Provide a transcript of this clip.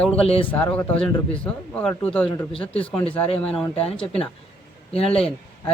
కూడా లేదు సార్, ఒక 1000 రూపీస్, ఒక 2000 రూపీస్ తీసుకోండి సార్ ఏమైనా ఉంటాయని చెప్పిన. వినలేదు.